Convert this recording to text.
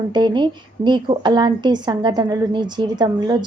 ఉంటేనే నీకు అలాంటి సంఘటనలు నీ జీవితంలో.